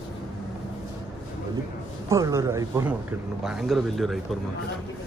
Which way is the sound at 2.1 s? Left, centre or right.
Centre.